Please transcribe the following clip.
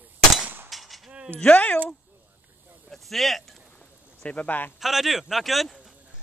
Yeah! That's it. Say bye-bye. How'd I do? Not good?